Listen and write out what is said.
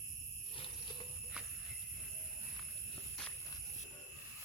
(no speech)